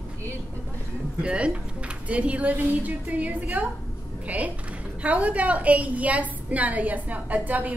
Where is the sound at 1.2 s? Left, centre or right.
Centre.